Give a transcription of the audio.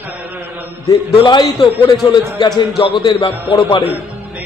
দোলায়িত করে চলে গেছেন জগতের পরপারে।